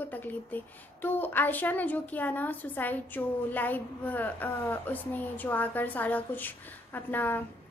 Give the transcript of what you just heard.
तकलीफ दे। तो आयशा ने जो किया ना सुसाइड, जो लाइव उसने जो आकर सारा कुछ अपना।